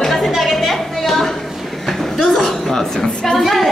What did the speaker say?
任せてあげて。どうぞ。あ、すいません。